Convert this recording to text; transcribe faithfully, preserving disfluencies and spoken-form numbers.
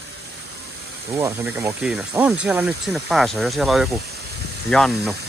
Tuo on se, mikä mua kiinnostaa. On siellä nyt, sinne pääsee jo, siellä on joku Jannu.